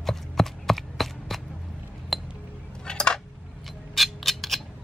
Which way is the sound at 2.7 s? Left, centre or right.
Left.